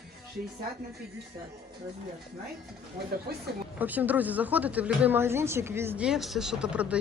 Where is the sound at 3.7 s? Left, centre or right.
Centre.